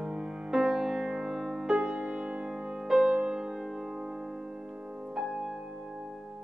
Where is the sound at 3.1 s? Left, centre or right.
Right.